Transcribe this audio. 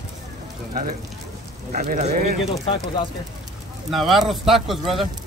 A ver, a ver, a ver. Get those tacos, Oscar. Navarro's Tacos, brother.